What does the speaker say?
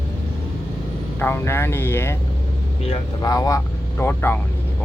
တောင်တန်းတွေရဲ့ပြီးတော့သဘာဝတောတောင်တွေ။